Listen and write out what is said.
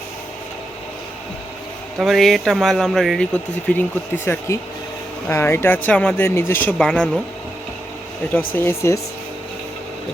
তারপরে এটা মাল আমরা রেডি করতেছি, ফিটিং করতেছি আর কি। এটা হচ্ছে আমাদের নিজস্ব বানানো, এটা হচ্ছে SS।